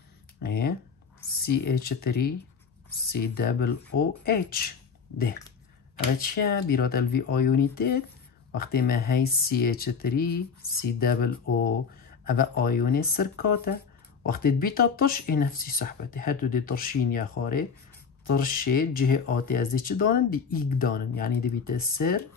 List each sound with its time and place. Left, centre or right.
0.4 s speech: left
18.3 s speech: left